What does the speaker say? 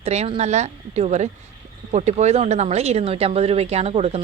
ഇത്രയും നല്ല ട്യൂബർ പൊട്ടിപ്പോയതുകൊണ്ട് നമ്മൾ 250 രൂപയ്ക്കാണ് കൊടുക്കുന്നത്.